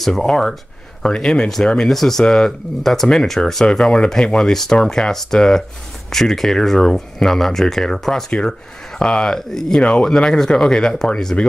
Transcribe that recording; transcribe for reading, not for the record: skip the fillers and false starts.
Of art or an image there. I mean, this is that's a miniature. So if I wanted to paint one of these Stormcast Judicators, or no, not Judicator, Prosecutor, you know, then I can just go, okay, that part needs to be